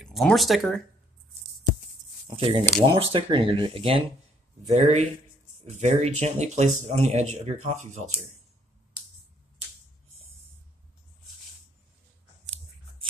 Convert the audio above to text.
One more sticker. Okay, you're going to get one more sticker, and you're going to, again, very, very gently place it on the edge of your coffee filter.